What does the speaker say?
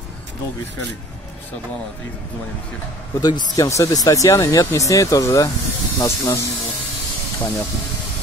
Долго искали, часа два на три, звонили всех. В итоге с кем? С этой, с Татьяной? Нет, не с ней тоже, да? Нас. Понятно.